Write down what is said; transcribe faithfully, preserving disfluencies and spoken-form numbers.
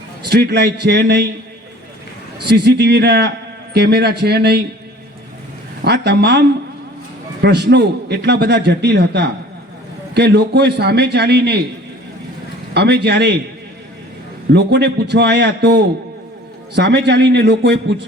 Street light છે નહીં, સીસીટીવીના camera છે નહીં. આ તમામ પ્રશ્નો એટલા બધા જટિલ હતા કે લોકોએ સામે ચાલીને, અમે જ્યારે લોકોને પૂછવા આવ્યા તો સામે ચાલીને લોકોએ પૂછ.